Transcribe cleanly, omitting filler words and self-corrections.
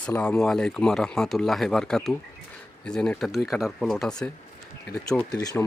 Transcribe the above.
আসসালামু আলাইকুম রহমতুল্লাহ বারকাতু। এই জন্য একটা 2 কাটার প্লট আছে, এটা 34 নম্বর।